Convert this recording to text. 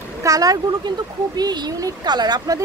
কালারগুলো কিন্তু খুবই ইউনিক কালার। আপনাদের।